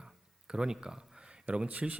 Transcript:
그러니까 여러분,